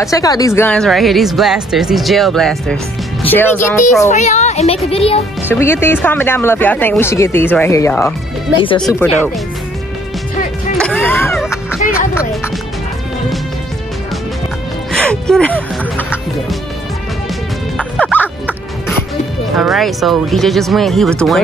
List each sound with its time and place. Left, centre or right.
0.0 s a woman's voice: centre
4.1 s speech: left
5.5 s speech: centre
8.8 s a woman's voice: centre
10.8 s music: centre
14.9 s music: centre
17.7 s music: centre
19.5 s a woman's voice: centre